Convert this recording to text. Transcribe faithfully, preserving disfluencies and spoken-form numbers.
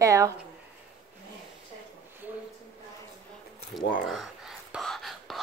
Out. Wow.